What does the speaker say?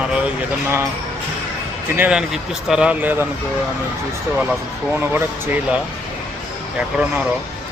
ఏదన్నా తినేదానికి ఇప్పిస్తారా లేదనుకో అని చూస్తే వాళ్ళు అసలు ఫోన్ కూడా చేయలే. ఎక్కడున్నారో.